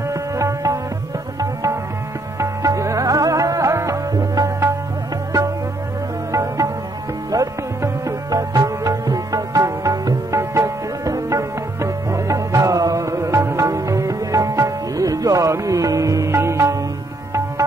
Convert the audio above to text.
जानी।